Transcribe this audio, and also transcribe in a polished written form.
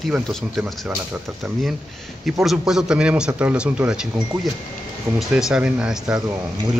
Entonces son temas que se van a tratar también. Y por supuesto también hemos tratado el asunto de la Chinguncuya. Como ustedes saben, ha estado muy